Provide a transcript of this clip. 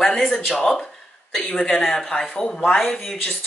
When there's a job that you were going to apply for, why have you just